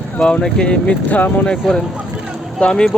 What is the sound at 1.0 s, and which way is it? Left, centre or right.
Speech, left.